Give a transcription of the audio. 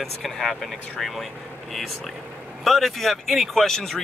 Can happen extremely easily. But if you have any questions